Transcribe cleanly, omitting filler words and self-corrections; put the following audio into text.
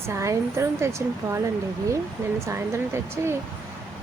సాయంత్రం తెచ్చిన పాలండి ఇవి. నేను సాయంత్రం తెచ్చి.